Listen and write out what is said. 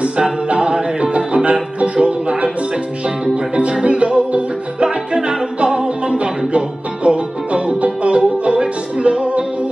Satellite. I'm out of control, I'm a sex machine ready to reload. Like an atom bomb, I'm gonna go, oh, oh, oh, oh, explode.